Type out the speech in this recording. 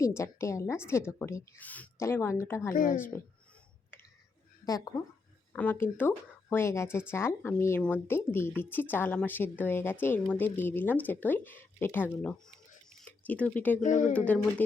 3-4টে এলাচ থেতো করে, তাহলে গন্ধটা ভালো আসবে। দেখো আমার কিন্তু হয়ে গেছে চাল, আমি এর মধ্যে দিয়ে দিচ্ছি। চাল আমার সেদ্ধ হয়ে গেছে, এর মধ্যে দিয়ে দিলাম চিতই পিঠাগুলো। চিতই পিঠাগুলো দুধের মধ্যে।